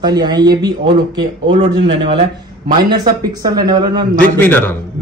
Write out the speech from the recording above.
ले आए, ये भी all okay, all original रहने वाला है, माइनर सा पिक्सल रहने वाला ना, दिख भी ना रहा।